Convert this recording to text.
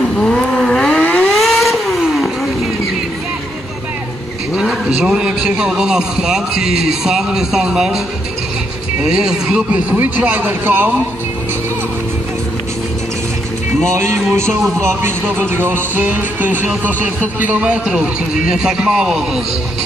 Żury przyjechał do nas z Francji Sanry Sanmer. Jest z grupy SwitchRider.com. No i muszę zrobić do Bydgoszczy 1800 km, czyli nie tak mało też.